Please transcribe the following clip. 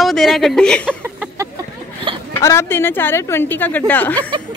वो दे रहा है गड्डी और आप देना चाह रहे हैं 20 का गड्ढा।